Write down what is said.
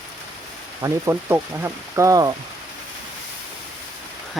วันนี้ฝนตกนะครับ ก็